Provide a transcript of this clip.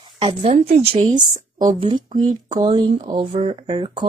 Advantages of liquid cooling over air cooling.